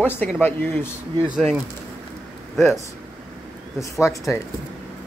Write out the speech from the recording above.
I was thinking about using this flex tape.